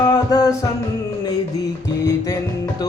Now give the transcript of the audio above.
పాద సన్నిధికి తెంతు.